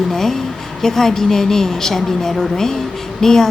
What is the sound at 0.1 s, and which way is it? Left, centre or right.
A woman's voice, centre.